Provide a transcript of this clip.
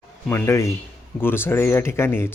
मंडळी, गुरसाळे या ठिकाणी.